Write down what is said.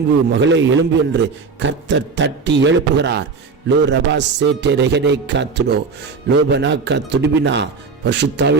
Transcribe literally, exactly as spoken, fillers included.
மகளே எழும்பு என்று கர்த்தர் தட்டி எழுப்புகிறார். லோ ரபா சேட்டே ரெகடே காத்துடோ லோபனாக்கா துடிபினா. பரிசுத்தாவி.